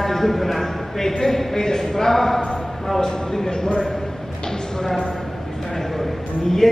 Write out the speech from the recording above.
Ruke na pete, leđa su prava, malo se podigneš gore, iskorak i staneš gore.